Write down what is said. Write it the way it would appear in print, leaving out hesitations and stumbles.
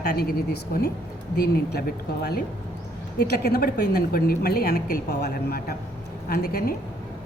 బఠానీ గింజ తీసుకొని దీన్ని ఇట్లా పెట్టుకోవాలి. ఇట్లా కింద పడిపోయింది అనుకోండి, మళ్ళీ వెనక్కి వెళ్ళిపోవాలన్నమాట. అందుకని.